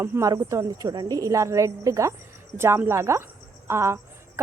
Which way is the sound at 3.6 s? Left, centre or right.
Right.